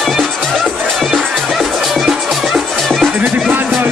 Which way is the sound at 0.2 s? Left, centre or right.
Centre.